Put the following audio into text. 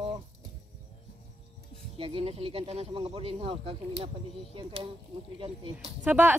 Siya ginasaligan tanan sa mga boarding house kag sa ginapadesisyon kaya mga estudyante. Sa ba.